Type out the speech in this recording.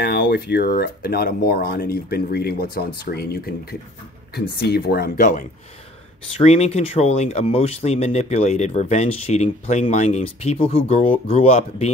Now, if you're not a moron and you've been reading what's on screen, you can conceive where I'm going. Screaming, controlling, emotionally manipulated, revenge cheating, playing mind games, people who grew up being